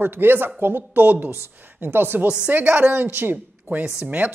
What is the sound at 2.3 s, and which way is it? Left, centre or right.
A woman's voice, right.